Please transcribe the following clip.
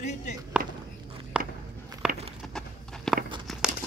Hit.